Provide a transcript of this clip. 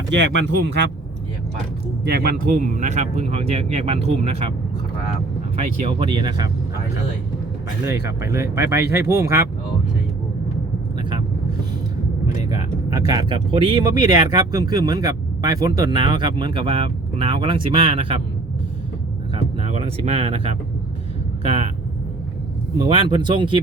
แยกบ้านทุ่มครับ แยกบ้านทุ่ม แยกบ้านทุ่มนะครับพึ่งของแยกบ้านทุ่มนะครับ ครับ ไฟเขียวพอดีนะครับ ไปเลย ไปเลยครับไปเลยไปใช่พุ่มครับ โอ้ใช่พุ่ม นะครับวันนี้ก็อากาศกับพอดีมันมีแดดครับครึมๆเหมือนกับปลายฝนต้นหนาวครับเหมือนกับว่าหนาวกำลังสิมานะครับ นะครับหนาวกำลังสิมานะครับก็เมื่อวานเพิ่นส่งคลิป